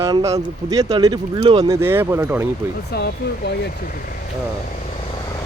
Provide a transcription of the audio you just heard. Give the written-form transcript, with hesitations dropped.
പുതിയ തളിര് ഫുള്ള് വന്ന് ഇതേപോലെ ഉണങ്ങിപ്പോയി. സാപ്പ് വാങ്ങി അടിച്ചു. ആ.